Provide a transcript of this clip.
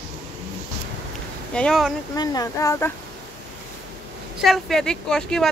Ja joo, nyt mennään täältä. Selfie tikku olisi kiva.